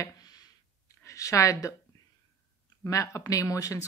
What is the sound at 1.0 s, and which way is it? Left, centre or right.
Speech, left.